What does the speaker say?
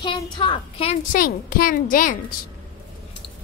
Can talk, can sing, can dance.